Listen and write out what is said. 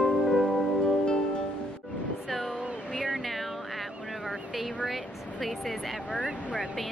So we are now at one of our favorite places ever. We're at